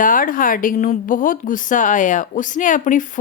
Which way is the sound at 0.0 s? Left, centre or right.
Left.